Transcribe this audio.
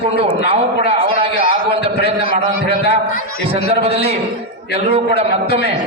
ನಾವು ಕೂಡ ಅವರಾಗಿ ಆಗುವಂತ ಪ್ರಯತ್ನ ಮಾಡೋಣ ಅಂತ ಹೇಳ್ತಾ, ಈ ಸಂದರ್ಭದಲ್ಲಿ ಎಲ್ಲರೂ ಕೂಡ ಮತ್ತೊಮ್ಮೆ.